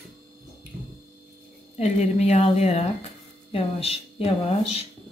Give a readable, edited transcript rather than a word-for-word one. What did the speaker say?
Ellerimi yağlayarak yavaş yavaş.